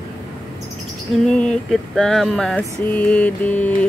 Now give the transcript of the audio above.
Ini kita masih di